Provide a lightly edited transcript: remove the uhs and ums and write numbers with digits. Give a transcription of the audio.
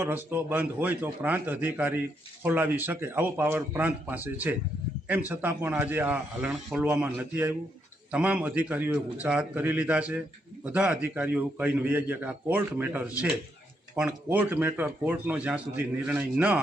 રસ્તો બંધ હોય તો પ્રાંત અધિકારી ખોલાવી શકે, આવો પાવર પ્રાંત પાસે છે. એમ છતાં પણ આજે આ હાલણ ખોલવામાં નથી આવ્યું. તમામ અધિકારીઓએ ઊંચા હાથ કરી લીધા છે. બધા અધિકારીઓ એવું કહીને વયા ગયા કે આ કોર્ટ મેટર છે, પણ કોર્ટ મેટર કોર્ટનો જ્યાં સુધી નિર્ણય ન